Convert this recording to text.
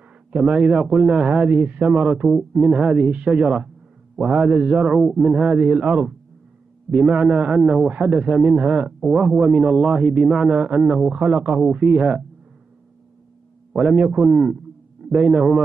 كما إذا قلنا هذه الثمرة من هذه الشجرة وهذا الزرع من هذه الأرض، بمعنى أنه حدث منها وهو من الله، بمعنى أنه خلقه فيها ولم يكن بينهما.